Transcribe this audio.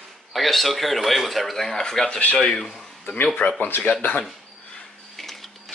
I got so carried away with everything, I forgot to show you the meal prep once it got done.